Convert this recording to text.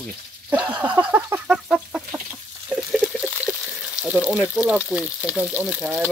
Aton one polakui, 생선 오늘 잘.